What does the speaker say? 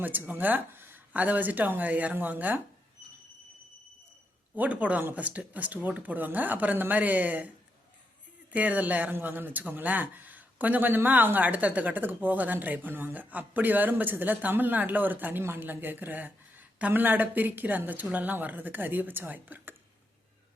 வச்சுப்பாங்க. அதை வச்சுட்டு அவங்க இறங்குவாங்க, ஓட்டு போடுவாங்க. ஃபஸ்ட்டு ஓட்டு போடுவாங்க. அப்புறம் இந்த மாதிரி தேர்தலில் இறங்குவாங்கன்னு வச்சுக்கோங்களேன். கொஞ்சம் கொஞ்சமாக அவங்க அடுத்தடுத்த கட்டத்துக்கு போக தான் ட்ரை பண்ணுவாங்க. அப்படி வரும் பட்சத்தில் தமிழ்நாட்டில் ஒரு தனி மாநிலம் கேட்குற, தமிழ்நாடை பிரிக்கிற அந்த சூழல்லாம் வர்றதுக்கு அதிகபட்ச வாய்ப்பு இருக்குது.